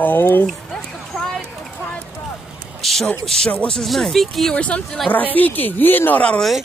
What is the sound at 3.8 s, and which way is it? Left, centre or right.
Speech, centre.